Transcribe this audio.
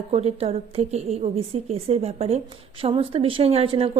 হাইকোর্টের তরফ থেকে এই ওবিসি কেসের ব্যাপারে সমস্ত বিষয় নিয়ে আলোচনা।